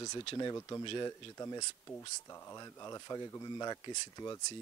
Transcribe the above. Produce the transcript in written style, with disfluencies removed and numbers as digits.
Přesvědčený o tom, že tam je spousta, ale fakt jakoby mraky situací.